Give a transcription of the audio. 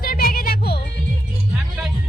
ব্যাগে দেখো।